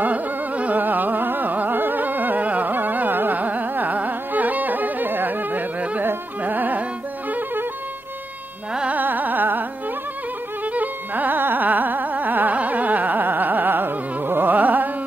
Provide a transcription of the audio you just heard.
(no speech)